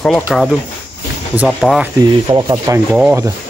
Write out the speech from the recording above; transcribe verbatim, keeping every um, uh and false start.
Colocado os aparte e colocado para engorda.